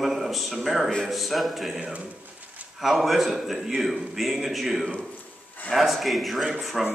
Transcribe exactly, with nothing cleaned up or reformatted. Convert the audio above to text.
Of Samaria said to him, "How is it that you, being a Jew, ask a drink from